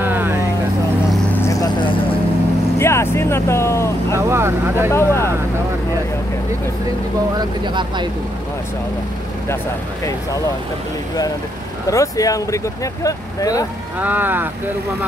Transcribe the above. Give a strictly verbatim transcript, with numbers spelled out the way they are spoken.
Masya Allah. Hebat, hebat. Dia asin atau tawar? Ada oh, tawar. Juga, tawar. Ya, ya, oke. Itu sering dibawa orang ke Jakarta itu. Masya Allah. Dasar. Oke, insya Allah kita beli juga nanti. Terus yang berikutnya ke daerah? Ke, ah, ke rumah.